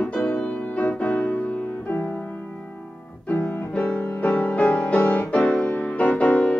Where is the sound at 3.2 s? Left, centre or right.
Left.